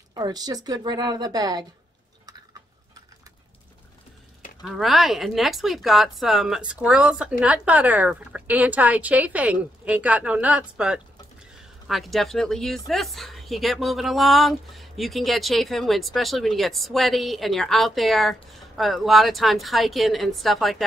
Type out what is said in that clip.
Or it's just good right out of the bag. All right, and next we've got some Squirrel's Nut Butter for anti-chafing. Ain't got no nuts, but I could definitely use this. You get moving along, you can get chafing, especially when you get sweaty and you're out there a lot of times hiking.